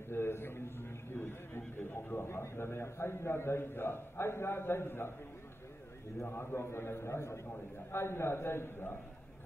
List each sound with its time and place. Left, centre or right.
0.1 s a sound: left
1.8 s neigh: left
2.2 s a man's voice: left
6.2 s a man's voice: left